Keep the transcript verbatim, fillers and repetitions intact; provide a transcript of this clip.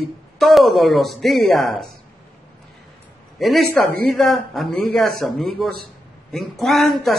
Todos los días. En esta vida, amigas, amigos, en cuántas